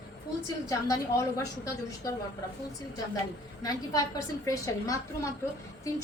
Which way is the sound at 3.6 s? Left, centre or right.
Centre.